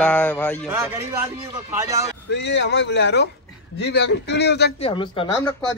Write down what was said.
है भाई। हाँ, गरीब आदमी को खा जाओ। तो ये हमारे बोलेरो जी वैगन क्यों नहीं हो सकती, हमने उसका नाम रखवा।